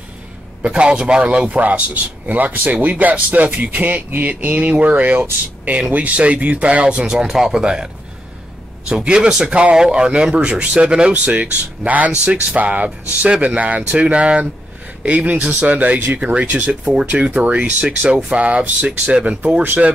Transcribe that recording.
because of our low prices. And like I said, we've got stuff you can't get anywhere else, and we save you thousands on top of that. So give us a call. Our numbers are 706-965-7929. Evenings and Sundays, you can reach us at 423-605-6747.